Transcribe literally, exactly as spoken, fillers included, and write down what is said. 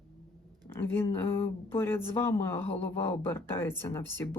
Він е, поряд з вами, а голова обертається на всі.